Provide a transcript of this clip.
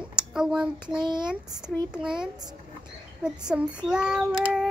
I want plants, 3 plants with some flowers.